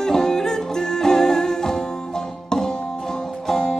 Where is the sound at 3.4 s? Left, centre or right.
Centre.